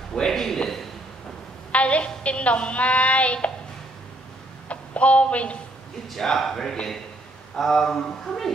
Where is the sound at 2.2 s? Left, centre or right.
Left.